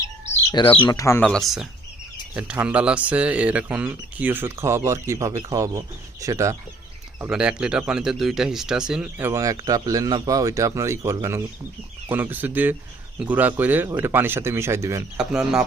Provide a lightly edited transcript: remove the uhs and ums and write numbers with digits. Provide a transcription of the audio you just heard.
এর আপনার ঠান্ডা লাগছে, ঠান্ডা লাগছে, এর এখন কী ওষুধ খাওয়াবো আর কীভাবে খাওয়াবো সেটা আপনার 1 লিটার পানিতে 2টা হিস্টাসিন এবং একটা প্লেন নাপা, ওইটা আপনার করবেন, কোনো কিছু দিয়ে গুঁড়া করে ওইটা পানির সাথে মিশাই দিবেন। আপনার না।